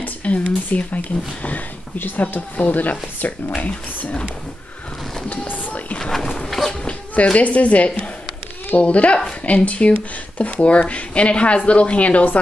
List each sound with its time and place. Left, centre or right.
0.2 s speech: left
2.5 s speech: left
5.5 s boat: left
6.1 s a sound: centre
7.3 s speech: left